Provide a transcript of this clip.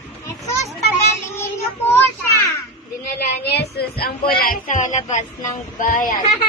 Jesus, pagalingin niyo po siya. Dinala ni Jesus ang bulag sa labas ng bayan.